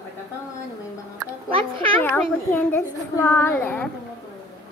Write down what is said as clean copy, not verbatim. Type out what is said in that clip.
Katawan, may mga tato. What's happening? In this trolley.